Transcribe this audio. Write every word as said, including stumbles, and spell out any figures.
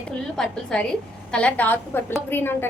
Full purple saree, colour dark purple green అంటారు.